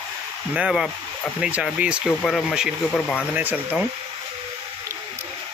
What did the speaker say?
मैं अब आप अपनी चाबी इसके ऊपर मशीन के ऊपर बांधने चलता हूँ।